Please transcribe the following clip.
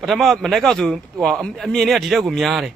ပထမမနေ့ကဆိုဟိုအမြင်တွေကဒီတက်ကိုများတယ်။